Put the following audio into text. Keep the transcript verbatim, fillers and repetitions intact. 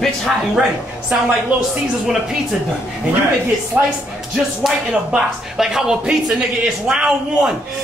Bitch hot and ready. Sound like Little Caesars when a pizza done. And you can get sliced just right in a box. Like how a pizza nigga is round one.